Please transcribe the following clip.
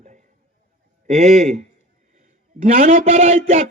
ए ज्ञानोबाराय त्या.